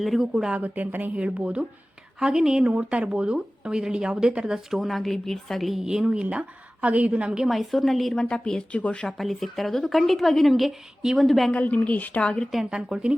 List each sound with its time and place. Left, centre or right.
0.0 s speech: centre
0.5 s a woman's voice: right
1.1 s speech: right
4.8 s a woman's voice: centre
5.8 s speech: centre
6.3 s speech: right
7.4 s a woman's voice: centre
8.1 s a woman's voice: centre
8.7 s a woman's voice: left
9.0 s a woman's voice: centre
11.3 s a woman's voice: centre
11.5 s a woman's voice: left
12.2 s a woman's voice: centre
12.7 s speech: centre